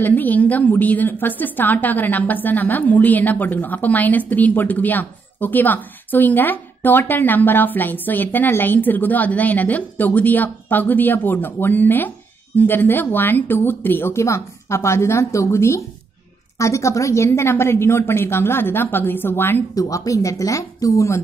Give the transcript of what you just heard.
இருந்து எங்க முடியுதுன்னு ஃபர்ஸ்ட் ஸ்டார்ட் ஆகிற நம்பர்ஸ் தான் நம்ம முழு எண்ணா போட்டுக்கணும். அப்போ -3 போட்டுக்குவியா? ஓகேவா? ஸோ இங்க total number of lines, so எத்தனை லைன்ஸ் இருக்குதோ அதுதான் என்னது தொகுதியா பகுதியா போடணும். 1 இங்க இருந்து 1 2 3. ஓகேவா? அப்ப அதுதான் தொகுதி. அதுக்கப்புறம் எந்த நம்பரை டினோட் பண்ணிருக்காங்களோ அதுதான் பகுதி. ஸோ 1 2. அப்போ இந்த இடத்துல 2ன்னு வந்து.